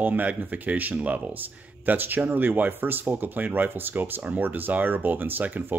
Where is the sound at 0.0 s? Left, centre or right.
Right.